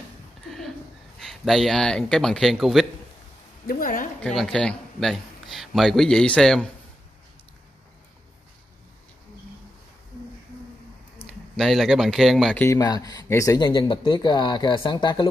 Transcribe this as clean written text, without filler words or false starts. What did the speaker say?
Đây cái bằng khen Covid. Đúng rồi đó. Cái bằng khen đây, mời quý vị xem. Đây là cái bằng khen mà khi mà nghệ sĩ nhân dân Bạch Tuyết sáng tác cái lúc.